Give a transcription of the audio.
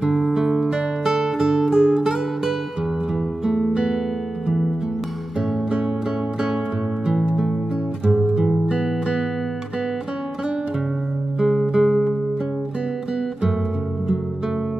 (no speech)